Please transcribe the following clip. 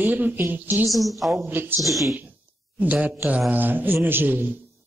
Leben in diesem Augenblick zu begegnen. That energy.